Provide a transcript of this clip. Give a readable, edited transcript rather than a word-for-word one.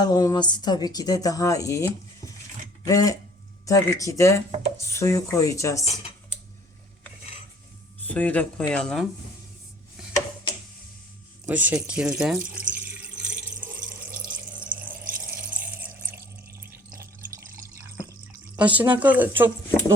Olması tabii ki de daha iyi. Ve tabii ki de suyu koyacağız. Suyu da koyalım. Bu şekilde. Başına kadar çok.